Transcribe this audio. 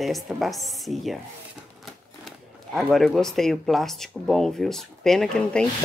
Desta bacia. Agora eu gostei, o plástico bom, viu? Pena que não tem.